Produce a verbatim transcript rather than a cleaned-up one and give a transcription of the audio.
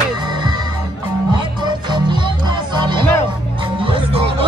Primero.